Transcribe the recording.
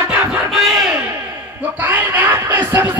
अता फरमाए। वो कायनात में सबसे।